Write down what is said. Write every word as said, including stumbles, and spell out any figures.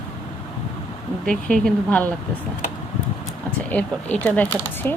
দেখেই কিন্তু ভালো লাগতেছে। আচ্ছা, এরপর এটা দেখাচ্ছি।